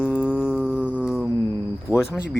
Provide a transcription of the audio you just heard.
9월 32일.